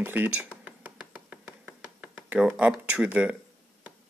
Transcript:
Complete. Go up to the